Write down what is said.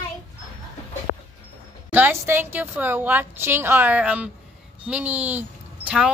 Guys, thank you for watching our mini town.